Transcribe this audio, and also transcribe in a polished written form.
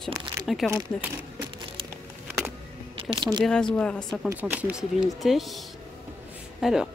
Tiens, 1,49. Là, ce sont des rasoirs à 50 centimes, c'est l'unité. Alors,